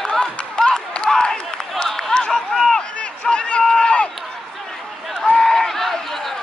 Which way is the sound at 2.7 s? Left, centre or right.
Left.